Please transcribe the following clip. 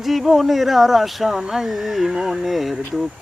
জীবনের আর আশা নাই, মনের দুঃখ।